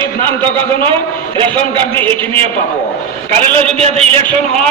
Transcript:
নাম থকাজনো ration card দি সেইখিনিয়ে পাব। কালিলৈ যদি ইয়াতে ইলেকশ্যন হয়।